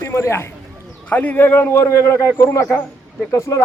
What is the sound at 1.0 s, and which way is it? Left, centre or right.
Speech, left.